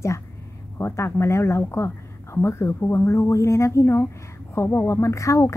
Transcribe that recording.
จ้ะ พอตักมาแล้วเราก็เอามะเขือพวงโรยเลยนะพี่น้อง ขอบอกว่ามันเข้ากัน